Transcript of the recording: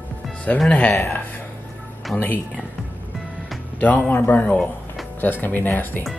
7.5 on the heat. Don't want to burn your oil, because that's going to be nasty.